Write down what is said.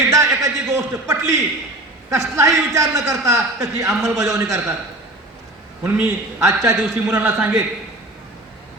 एकदा एखादी गोष्ट पटली, कसलाही विचार न करता त्याची अंमलबजावणी करतात. म्हणून मी आजच्या दिवशी मुलांना सांगेन.